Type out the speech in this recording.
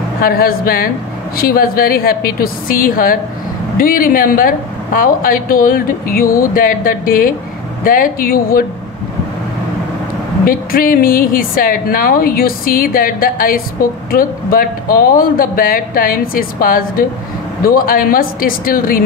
Her husband. She was very happy to see her. "Do you remember how I told you that the day that you would betray me?" he said. "Now you see that I spoke truth, but all the bad times is past, though I must still